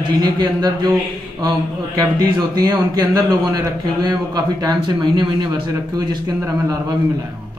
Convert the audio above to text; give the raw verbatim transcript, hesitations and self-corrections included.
जीने के अंदर जो कैविटीज़ होती हैं उनके अंदर लोगों ने रखे हुए हैं, वो काफ़ी टाइम से महीने महीने भर से रखे हुए, जिसके अंदर हमें लार्वा भी मिला है वहाँ पर।